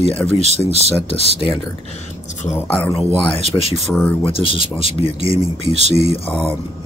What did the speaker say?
Everything's set to standard. So I don't know why, especially for what this is supposed to be a gaming PC.